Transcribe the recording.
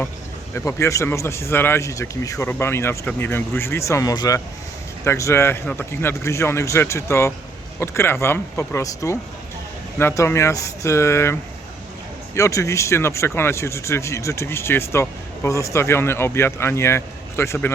Po pierwsze można się zarazić jakimiś chorobami, na przykład, nie wiem, gruźlicą może. Także no, takich nadgryzionych rzeczy to odkrawam po prostu. Natomiast i oczywiście no, przekonać się, że rzeczywiście jest to pozostawiony obiad, a nie ktoś sobie